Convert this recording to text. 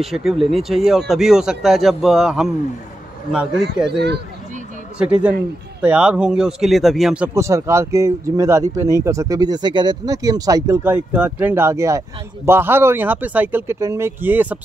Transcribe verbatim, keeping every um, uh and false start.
Initiative लेनी चाहिए और तभी हो सकता है जब हम नागरिक as a citizen तैयार होंगे उसके लिए, तभी हम सबको सरकार के जिम्मेदारी पे नहीं कर सकते। अभी जैसे कह रहे थे ना कि हम साइकिल का एक ट्रेंड आ गया है बाहर, और यहाँ पे साइकिल के ट्रेंड में एक ये सबसे।